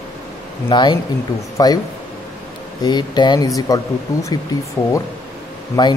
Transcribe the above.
9 into 5 a 10 is equal to 254 minus.